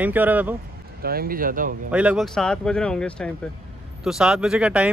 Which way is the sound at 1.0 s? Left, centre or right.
Right.